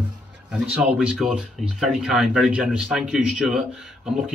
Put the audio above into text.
And it's always good. He's very kind, very generous. Thank you, Stuart. I'm looking